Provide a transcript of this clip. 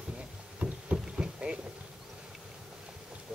เงี้ย เป๊ะ